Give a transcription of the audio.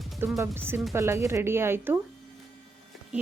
ತುಂಬ ಸಿಂಪಲ್ಲಾಗಿ ರೆಡಿ ಆಯಿತು.